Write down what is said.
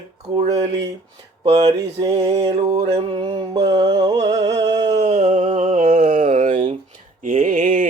குழலி பரிசேலூரெம்பாவாய். ஏ.